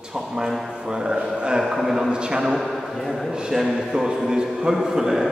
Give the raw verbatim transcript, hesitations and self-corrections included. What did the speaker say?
Top man for uh, coming on the channel, Yeah, no. sharing your thoughts with us. Hopefully.